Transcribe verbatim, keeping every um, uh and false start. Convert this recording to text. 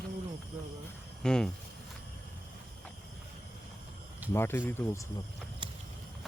হুম, মাটি দিতে বলছিলাম।